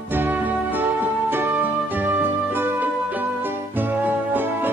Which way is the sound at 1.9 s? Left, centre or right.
Right.